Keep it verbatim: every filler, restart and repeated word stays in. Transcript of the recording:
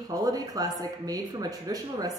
Holiday classic made from a traditional recipe.